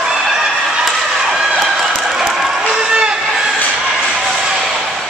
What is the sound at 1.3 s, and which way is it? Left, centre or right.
Run, centre.